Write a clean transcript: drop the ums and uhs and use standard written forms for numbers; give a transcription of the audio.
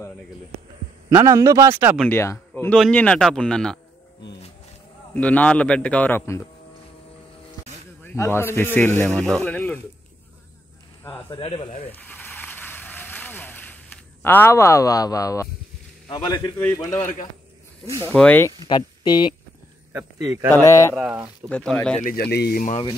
ನನ್ನ ಒಂದು ಫಾಸ್ಟ್ ಆಪುಂಡಿಯಾ ಒಂದು ಒಂಜಿ ನಟ ಆಪುಂಡು ನನ್ನ ಒಂದು ನಾಲ್ ಬೆಡ್ ಕವರ್ ಆಪುಂಡು. ಬಾಸ್ ಬಿಸಿ ಇಲ್ಲ ಮೊದಲು. ಆ ವಾ ವಾ ವಾ ವಾ ಪೋಯ್ ಕತ್ತಿ ಕತ್ತಿ ತಲೆ ಜಲಿ ಜಲಿ ಮಾವಿನ.